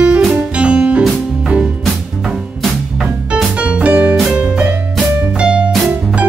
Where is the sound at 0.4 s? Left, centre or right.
Centre.